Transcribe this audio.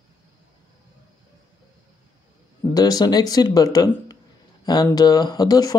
There's an exit button and other